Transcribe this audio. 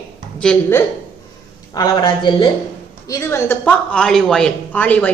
Gel, aloe vera gel. இது வந்துப்பா olive oil.